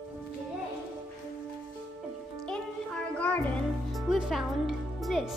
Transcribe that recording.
Today, in our garden, we found this.